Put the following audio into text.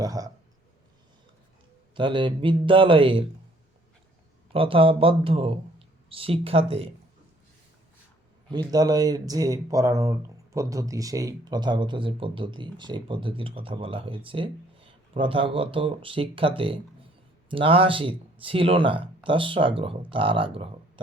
তাহলে বিদ্যালয়ের প্রথাবদ্ধ শিক্ষাতে, বিদ্যালয়ের যে পড়ানোর পদ্ধতি, সেই প্রথাগত যে পদ্ধতি, সেই পদ্ধতির কথা বলা হয়েছে। প্রথাগত শিক্ষাতে না আসিত ছিল না, তস্য আগ্রহ তার আগ্রহ।